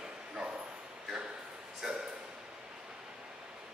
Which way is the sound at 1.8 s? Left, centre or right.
Centre.